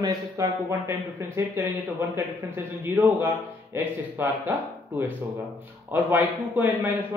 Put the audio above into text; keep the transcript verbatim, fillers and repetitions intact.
X square को one time differentiate करेंगे तो वन का डिफ्रेंशिएशन जीरो होगा, एक्स स्क्वायर का टू एक्स होगा। और वाई टू को एन माइनस।